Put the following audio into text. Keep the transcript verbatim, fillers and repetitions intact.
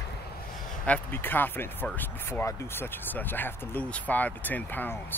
I have to be confident first before I do such and such. I have to lose five to ten pounds.